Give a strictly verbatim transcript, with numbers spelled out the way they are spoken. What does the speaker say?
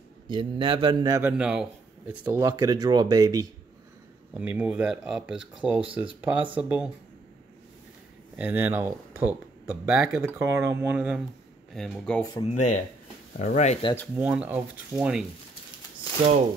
You never, never know. It's the luck of the draw, baby. Let me move that up as close as possible. And then I'll put the back of the card on one of them, and we'll go from there. All right, that's one of twenty. So